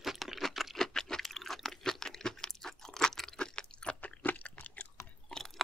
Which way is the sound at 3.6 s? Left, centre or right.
Left.